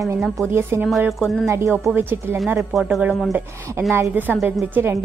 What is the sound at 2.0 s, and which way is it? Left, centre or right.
Speech, right.